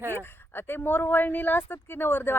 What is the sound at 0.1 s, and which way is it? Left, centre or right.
Speech, left.